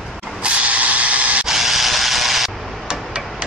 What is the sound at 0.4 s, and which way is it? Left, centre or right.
Vehicle, right.